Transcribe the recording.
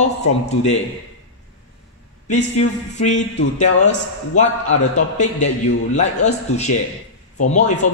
From today. Please feel free to tell us what are the topics that you like us to share. For more information,